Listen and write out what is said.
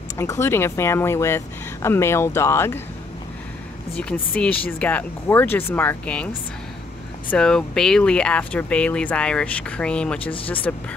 Including a family with a male dog. As you can see, she's got gorgeous markings. So Bailey after Bailey's Irish Cream, which is just a